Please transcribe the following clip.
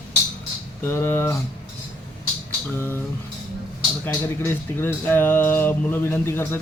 तर आता काय काय तिकडे तिकडे काय मुलं विनंती करतात.